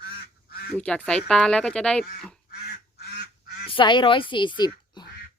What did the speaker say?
ดูจากสายตาแล้วก็จะได้ ไซส์140